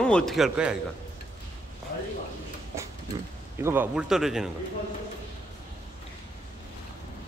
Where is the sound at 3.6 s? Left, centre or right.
Centre.